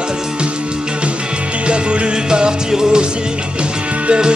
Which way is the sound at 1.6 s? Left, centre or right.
Right.